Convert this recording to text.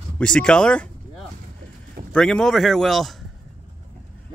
We see color? Yeah. Bring him over here, Will.